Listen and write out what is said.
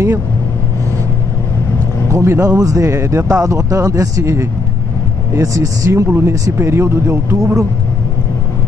Combinamos de estar adotando esse símbolo nesse período de outubro.